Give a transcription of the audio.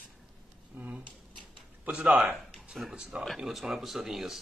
嗯，不知道哎，真的不知道，因为我从来不设定一个时。